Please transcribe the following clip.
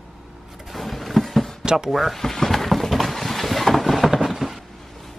Tupperware.